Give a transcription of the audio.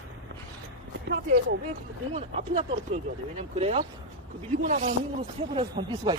이 상태에서 왜 공은 앞에다 떨어뜨려줘야 돼? 왜냐면 그래야 그 밀고 나가는 힘으로 스텝을 해서 던질 수가.